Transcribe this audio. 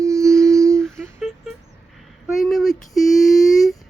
Maina Baki.